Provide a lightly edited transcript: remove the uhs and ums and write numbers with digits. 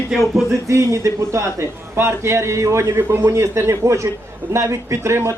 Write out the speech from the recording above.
Опозиційні депутати, партія регіонів і комуністи не хочуть навіть підтримати.